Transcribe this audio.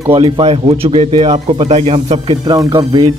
Qualify हो चुके थे। आपको पता है कि हम सब कितना उनका वेट